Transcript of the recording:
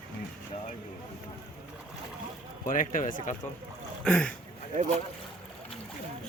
পরে একটা বেশি কাতল।